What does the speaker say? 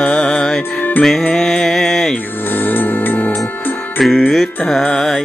ยแม้อยู่ หรือตาย